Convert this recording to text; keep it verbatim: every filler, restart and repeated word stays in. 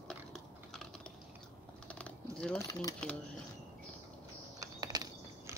Взросленькие уже.